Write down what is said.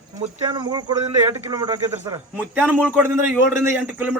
ಮುತ್ಯಾನ ಮುಗುಳ್ಕೊಡದಿಂದ 8 kilometre ಆಕೈತ್ರಿ sir. ಮುತ್ಯಾನ ಮುಳ್ಕೊಡದಿಂದ 7ರಿಂದ 8 kilometre.